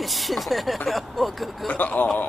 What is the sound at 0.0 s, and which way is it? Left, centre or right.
Speech, centre.